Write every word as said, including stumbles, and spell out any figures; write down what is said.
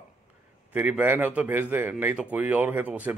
तेरी बहन है तो भेज दे, नहीं तो कोई और है तो उसे।